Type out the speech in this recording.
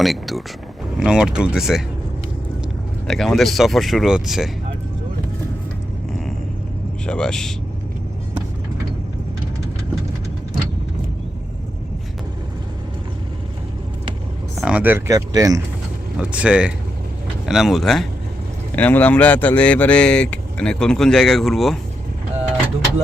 অনেক দূর। নোঙর তুলতেছে। এক আমাদের সফর শুরু হচ্ছে। সাবাস। আমাদের ক্যাপ্টেন হচ্ছে এনামুল। হ্যাঁ এনামুল, আমরা তাহলে এবারে মানে কোন কোন জায়গায় ঘুরবো? দুবলা।